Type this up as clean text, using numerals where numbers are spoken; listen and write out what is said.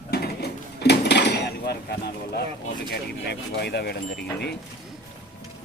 అనివార్య కారణాల వల్ల ఓన్లీ కేటగిరీ రేపు వాయిదా వేయడం జరిగింది.